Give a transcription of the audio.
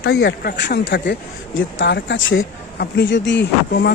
Attraction থাকে যে তার কাছে আপনি যদি ক্রমাগত।